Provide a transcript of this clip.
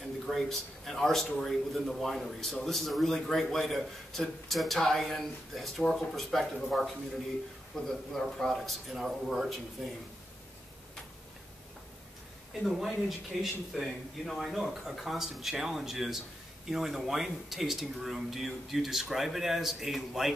And the grapes and our story within the winery. So this is a really great way to tie in the historical perspective of our community with our products and our overarching theme. In the wine education thing, you know, I know a constant challenge is, you know, in the wine tasting room, do you describe it as a like